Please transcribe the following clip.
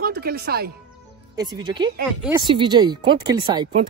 Quanto que ele sai? Esse vídeo aqui? É, esse vídeo aí. Quanto que ele sai? Quanto